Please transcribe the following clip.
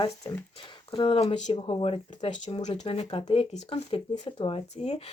Королева мечів говорить про те, що можуть виникати якісь конфліктні ситуації.